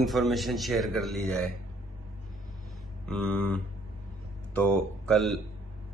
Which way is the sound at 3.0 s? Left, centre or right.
Centre.